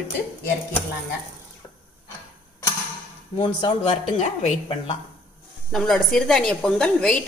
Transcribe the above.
விட்டு இறக்கிடலாங்க. 3 sound வரட்டுங்க, wait பண்ணலாம். நம்மளோட சிறுதானிய பொங்கல் வெயிட்.